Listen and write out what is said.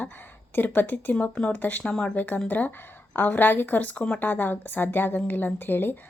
ತಿರುಪತಿ ತಿಮ್ಮಪ್ಪನವ್ರ ದರ್ಶನ ಮಾಡ್ಬೇಕಂದ್ರೆ ಅವರಾಗಿ ಕರ್ಸ್ಕೊಂಮಟ ಅದು ಸಾಧ್ಯ ಆಗಂಗಿಲ್ಲ ಅಂಥೇಳಿ.